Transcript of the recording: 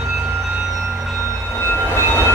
(no speech)